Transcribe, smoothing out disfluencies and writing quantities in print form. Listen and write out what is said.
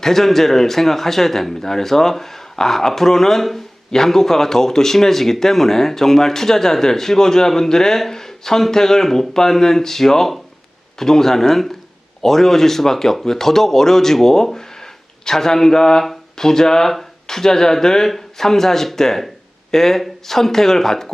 대전제를 생각하셔야 됩니다. 그래서 앞으로는 양극화가 더욱더 심해지기 때문에 정말 투자자들, 실거주자분들의 선택을 못 받는 지역 부동산은 어려워질 수밖에 없고요. 더더욱 어려워지고 자산가, 부자, 투자자들 30, 40대의 선택을 받고.